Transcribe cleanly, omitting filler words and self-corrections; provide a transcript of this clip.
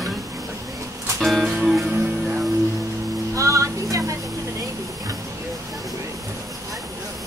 You and me. Down. I think that might be him and Amy. You I don't know.